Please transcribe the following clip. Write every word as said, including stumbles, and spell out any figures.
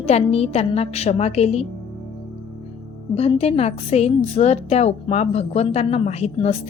त्यांनी त्यांना क्षमा केली. भंते नागसेन, जर त्या उपमा भगवंतांना माहीत नसत्या.